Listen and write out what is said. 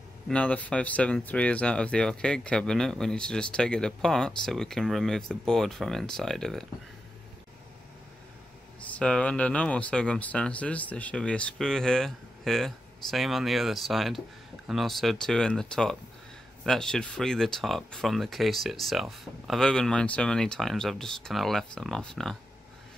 Now the 573 is out of the arcade cabinet, we need to just take it apart so we can remove the board from inside of it. So under normal circumstances, there should be a screw here, here, same on the other side, and also two in the top. That should free the top from the case itself. I've opened mine so many times I've just kind of left them off now.